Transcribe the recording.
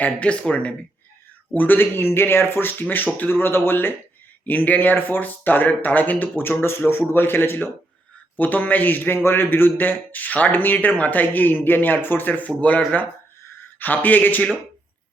Address করে নেবে। উল্টো দিকে Indian air force টিমের শক্তি দুর্বলতা বললে, Indian air force তারা কিন্তু প্রচণ্ড স্লো ফুটবল খেলেছিল। প্রথম ম্যাচ ইস্টবেঙ্গলের বিরুদ্ধে 60 মিনিটের মাথায় গিয়ে ইন্ডিয়ান এয়ারফোর্সের ফুটবলাররা হাঁপিয়ে গেছিলো।